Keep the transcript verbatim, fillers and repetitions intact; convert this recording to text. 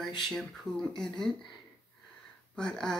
Shampoo in it, but I